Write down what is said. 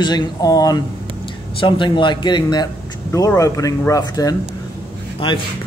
Using on something like getting that door opening roughed in, I've